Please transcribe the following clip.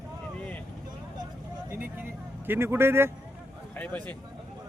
किनी कुठे ते?